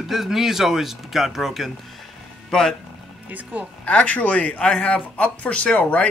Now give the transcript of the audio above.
His knees always got broken, but he's cool. Actually, I have up for sale right